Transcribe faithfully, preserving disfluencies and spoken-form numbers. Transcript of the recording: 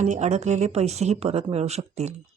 आणि अडकलेले पैसेही परत मिळू शकतील.